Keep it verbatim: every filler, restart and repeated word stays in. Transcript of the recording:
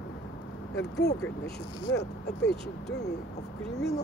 And Gogol, значит, met attached to me of criminal.